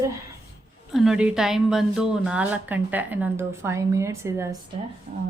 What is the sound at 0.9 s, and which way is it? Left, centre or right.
A woman's voice, centre.